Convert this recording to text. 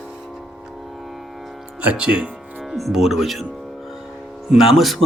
आजचे बोधवचन. नामस्मरण.